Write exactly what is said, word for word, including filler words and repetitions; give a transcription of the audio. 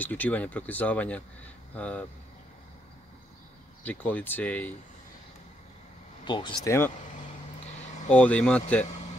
Isključivanje proklizavanja prikolice i tog sistema. Ovdje imate.